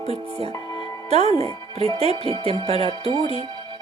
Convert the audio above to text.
Тане при теплій температурі.